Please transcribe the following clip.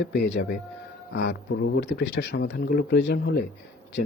পেয়ে যাবে। আর পূর্ববর্তী পৃষ্ঠার সমাধানগুলো প্রয়োজন হলে।